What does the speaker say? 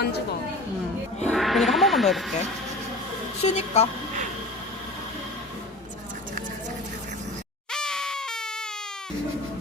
안 죽어. 그러니까 한 번만 더 해볼게. 쉬니까.